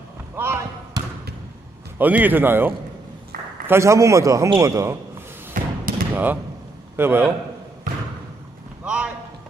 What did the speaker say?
어느 게 더 나아요? 다시 한 번만 더, 한 번만 더. 자, 해봐요.